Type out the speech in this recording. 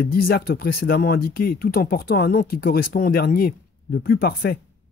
Les 10 actes précédemment indiqués, tout en portant un nom qui correspond au dernier, le plus parfait.